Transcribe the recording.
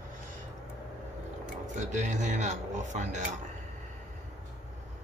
I don't know if that did anything or not, but we'll find out.